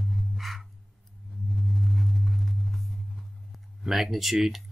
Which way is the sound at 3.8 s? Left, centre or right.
Centre.